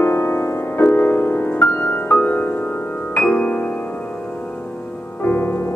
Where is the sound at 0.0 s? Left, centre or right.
Left.